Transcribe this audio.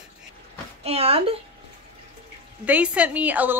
And they sent me a little